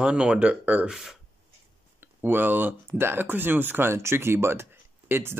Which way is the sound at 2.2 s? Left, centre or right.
Right.